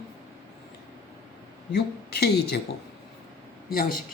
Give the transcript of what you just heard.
6k제곱 이항시키.